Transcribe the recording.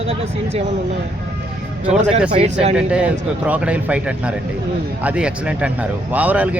Scenes ఏమైనా ఉన్నాయా? చూడదగ్గ సీన్స్ ఏంటంటే క్రోకడైల్ ఫైట్ అంటున్నారండి, అది ఎక్సలెంట్ అంటున్నారు. ఓవరాల్గా.